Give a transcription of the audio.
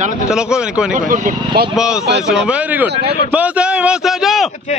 चलो कोई नहीं, कोई नहीं, कोई नहीं। बहुत सही शुभम, वेरी गुड, बहुत सही, बहुत सही, जाओ।